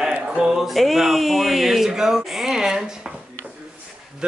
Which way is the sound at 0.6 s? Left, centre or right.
Centre.